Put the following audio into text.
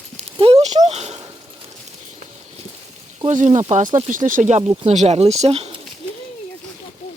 Та й усьо. Козів напасла, пішли ще яблук нажерлися.